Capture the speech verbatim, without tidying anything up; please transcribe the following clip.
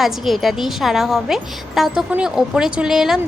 আজকে এটা দিয়েই সারা হবে। ততক্ষণে ওপরে চলে এলাম।